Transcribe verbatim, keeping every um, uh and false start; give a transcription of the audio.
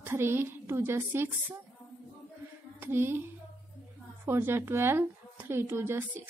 Three to जा six, three four जा twelve, three to जा सिक्स।